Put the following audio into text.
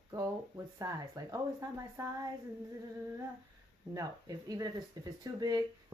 Go with size. Like, oh, it's not my size. And da, da, da, da. No, even if it's too big,